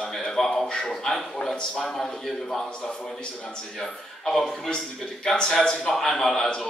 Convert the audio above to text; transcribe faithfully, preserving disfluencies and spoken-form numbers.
Er war auch schon ein oder zweimal hier, wir waren uns da vorher nicht so ganz sicher. Aber begrüßen Sie bitte ganz herzlich noch einmal also.